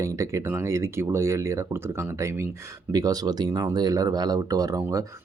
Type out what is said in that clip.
என்கிட்ட கேட்டிருந்தாங்க, எதுக்கு இவ்வளோ ஏர்லியராக கொடுத்துருக்காங்க டைமிங்? Because பார்த்திங்கன்னா வந்து எல்லோரும் வேலை விட்டு வர்றவங்க.